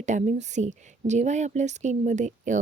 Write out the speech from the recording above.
Vitamin C जेव्हाही आपल्या स्किनमध्ये.